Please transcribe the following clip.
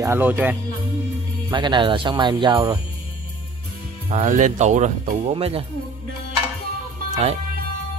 Alo cho em. Mấy cái này là sáng mai em giao rồi. Lên tủ rồi, tủ gốm hết nha. Đấy.